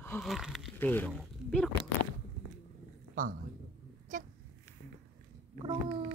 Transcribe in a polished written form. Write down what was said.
ペロペロ。パンちゃん。コロン。